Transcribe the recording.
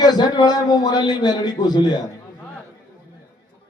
કે સેટ વેળાએ હું મોરલની મેલડી કોસુલ્યા.